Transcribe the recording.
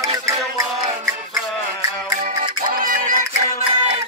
Estrela no céu.